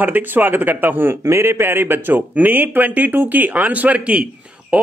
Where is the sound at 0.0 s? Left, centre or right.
Right.